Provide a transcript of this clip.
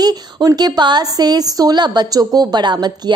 उनके पास से 16 बच्चों को बरामद किया।